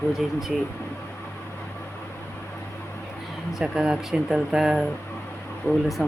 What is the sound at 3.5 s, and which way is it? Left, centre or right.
Speech, centre.